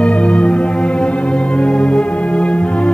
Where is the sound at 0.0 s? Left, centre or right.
Left.